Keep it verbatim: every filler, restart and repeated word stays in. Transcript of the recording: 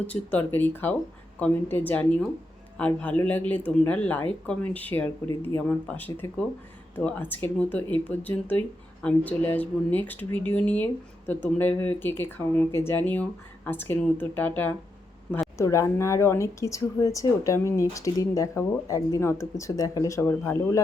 কচুর তরকারি খাও কমেন্টে জানিও। আর ভালো লাগলে তোমরা like, comment, share করে দিয়ে আমার পাশে থেকো। তো আজকের মতো এই পর্যন্তই, আমি চলে আসবো নেক্সট ভিডিও নিয়ে। তো তোমরা এভাবে কে কে খাও আমাকে জানিও। আজকের মতো টাটা। তো রান্না আরও অনেক কিছু হয়েছে, ওটা আমি নেক্সট দিন দেখাবো। একদিন অত কিছু দেখালে সবার ভালোও লাগে।